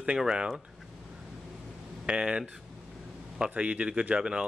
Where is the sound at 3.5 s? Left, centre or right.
Right.